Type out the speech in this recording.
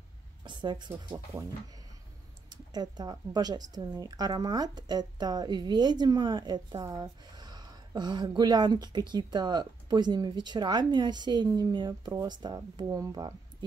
Секс во флаконе. Это божественный аромат, это ведьма, это гулянки какие-то поздними вечерами осенними, просто бомба.